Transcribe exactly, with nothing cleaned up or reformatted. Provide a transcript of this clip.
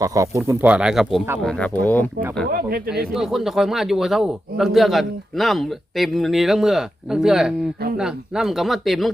ขอขอบคุณคุณพ่อหลายครับผม ครับผม ครับผม ครับผม ไอ้ตัวคนจะคอยมาอยู่บ่เท่าตั้งเทื่อกันน้ำเต็มนี่แล้วเมื่อตั้งเทื่อนะน้ำก็มาเต็ม.